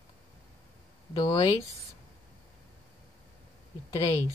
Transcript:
2 e 3.